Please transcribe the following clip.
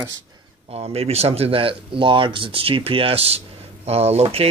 Maybe something that logs its GPS location.